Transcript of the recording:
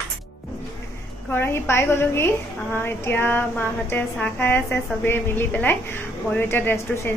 ঘৰ আহি পাই গ'লোহি। এতিয়া মাহঁতে চাহ খাই আছে চবেই মিলি পেলাই। ময়ো এতিয়া ড্ৰেছটো চেঞ্জ।